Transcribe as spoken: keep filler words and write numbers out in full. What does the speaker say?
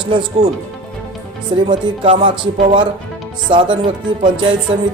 School. Shrimati Kamakshi Pawar, साधन व्यक्ती, पंचायत समिती.